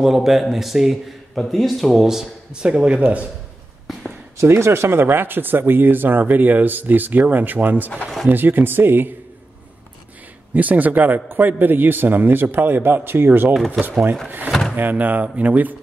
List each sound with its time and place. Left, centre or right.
0.0 s a man's voice: centre; by 3.3 s right
4.4 s speech: right
10.5 s speech: right